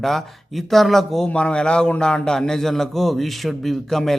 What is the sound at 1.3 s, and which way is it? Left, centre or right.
A man's voice, left.